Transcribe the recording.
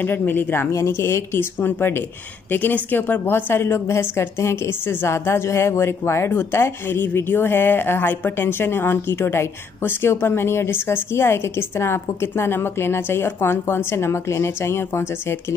100 milligram यानी कि 1 teaspoon per day. लेकिन इसके ऊपर बहुत सारे लोग बहस करते हैं कि इससे ज़्यादा जो है वो रिक्वायर्ड होता है। मेरी वीडियो है hypertension on keto diet, उसके ऊपर मैंने ये डिस्कस किया है कि किस तरह आपको कितना नमक लेना चाहिए और कौन कौन से नमक लेने चाहिए और कौन से सेहत के लिए।